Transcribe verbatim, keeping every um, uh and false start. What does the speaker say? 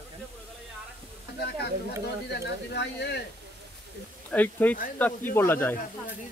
এই কেকটা কি বলা যায়?